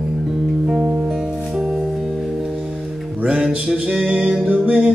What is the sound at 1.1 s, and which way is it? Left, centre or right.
Music, centre.